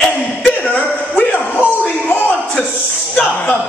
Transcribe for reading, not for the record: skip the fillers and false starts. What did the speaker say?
and bitter. We are holding on to stuff.